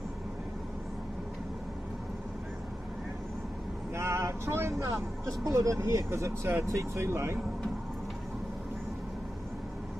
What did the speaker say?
Nah, try and just pull it in here because it's a T2 lane.